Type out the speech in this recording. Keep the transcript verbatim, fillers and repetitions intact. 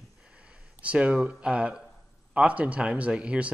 So uh, oftentimes, like here's